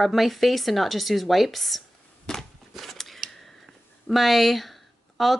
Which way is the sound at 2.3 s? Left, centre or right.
Centre.